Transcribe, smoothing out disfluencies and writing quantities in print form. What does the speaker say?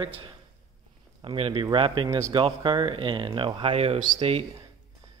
I'm going to be wrapping this golf cart in Ohio State.